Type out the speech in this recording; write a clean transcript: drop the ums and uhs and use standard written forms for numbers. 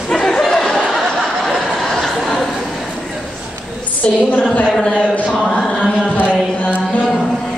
So you're going to play Renee O'Connor, and I'm going to play no one.